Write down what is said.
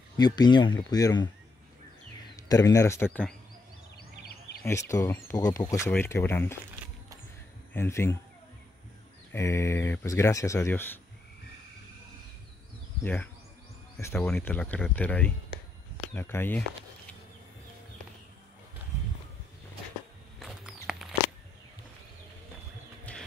Mi opinión, lo pudieron terminar hasta acá. Esto poco a poco se va a ir quebrando. En fin, pues gracias a Dios. Ya está bonita la carretera ahí, la calle.